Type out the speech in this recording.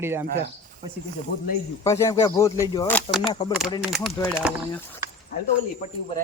આમ છે. પછી કે છે ભૂત લઈ ગયું. પછી એમ કે ભૂત લઈ ગયો. હવે તમને ખબર પડી નહીં, શું જોડે આવું અહીંયા. હાલ તો ઓલી પટ્ટી ઉપર.